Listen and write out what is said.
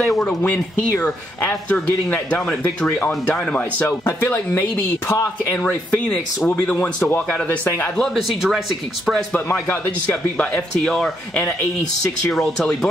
They were to win here after getting that dominant victory on Dynamite. So I feel like maybe Pac and Rey Fenix will be the ones to walk out of this thing. I'd love to see Jurassic Express, but my God, they just got beat by FTR and an 86-year-old Tully.